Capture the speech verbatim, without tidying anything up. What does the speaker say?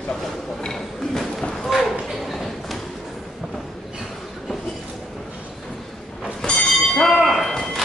Time!